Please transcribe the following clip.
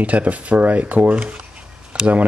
Any type of ferrite core, because I want